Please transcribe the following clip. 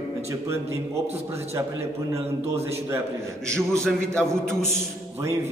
Începând din 18 aprilie până în 22 aprilie. Je vous invite à vous tous. Vă invit.